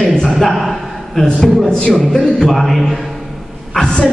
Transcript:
Da speculazione intellettuale ha sempre